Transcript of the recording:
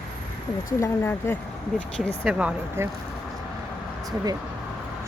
Evet, ilerlerde bir kilise var idi. Tabii.